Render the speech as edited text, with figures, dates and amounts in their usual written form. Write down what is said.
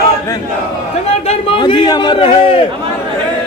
जनार्दन मांझी अमर रहे।